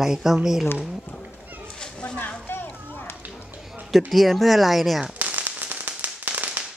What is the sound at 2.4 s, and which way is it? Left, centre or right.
Children playing, left.